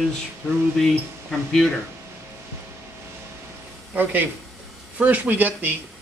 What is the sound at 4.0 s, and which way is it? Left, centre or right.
Speech, right.